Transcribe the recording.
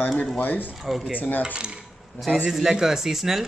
Climate wise, it's a natural. So is it like a seasonal?